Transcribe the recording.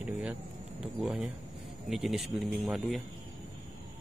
Lihat untuk buahnya. Ini jenis belimbing madu ya.